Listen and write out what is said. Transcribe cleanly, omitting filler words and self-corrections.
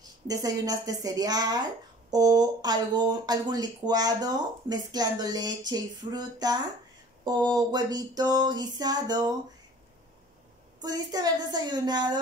Desayunaste cereal o algún licuado mezclando leche y fruta o huevito guisado. Pudiste haber desayunado.